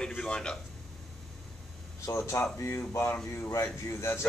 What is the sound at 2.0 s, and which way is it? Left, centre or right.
A man's voice, left.